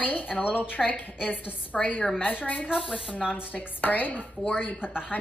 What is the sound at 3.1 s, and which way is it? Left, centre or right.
A woman's voice, left.